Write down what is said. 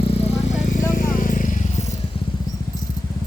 Lang ah.